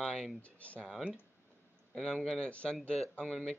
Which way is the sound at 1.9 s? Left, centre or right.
Centre.